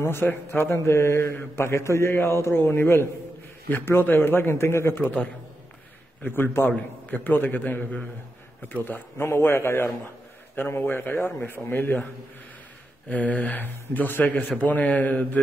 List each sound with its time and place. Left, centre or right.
0.0 s a man's voice: left
0.8 s a man's voice: left
6.2 s a man's voice: left
9.2 s a man's voice: left
13.1 s speech: left